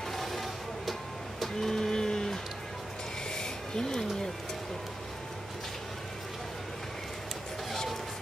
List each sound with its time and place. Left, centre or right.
0.1 s music: centre
1.4 s printer: centre
3.3 s a sound: left
7.7 s music: centre